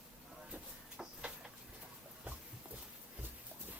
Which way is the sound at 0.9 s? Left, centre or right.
Centre.